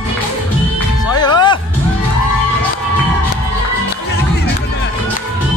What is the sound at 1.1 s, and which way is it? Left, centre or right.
Music, centre.